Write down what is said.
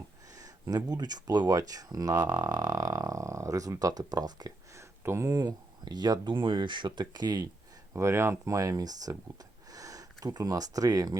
Не будуть впливати на результати правки. Тому я думаю, що такий варіант має місце бути. Тут у нас 3.